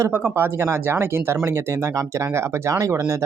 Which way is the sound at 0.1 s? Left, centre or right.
Right.